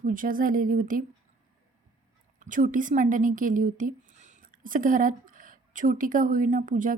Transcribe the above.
पूजा झालेली होती. छोटीच मांडणी केली होती. असं घरात छोटी का होईना पूजा.